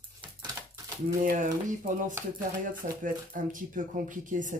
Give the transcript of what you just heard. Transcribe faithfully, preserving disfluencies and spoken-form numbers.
Mais euh, oui, pendant cette période, ça peut être un petit peu compliqué, cette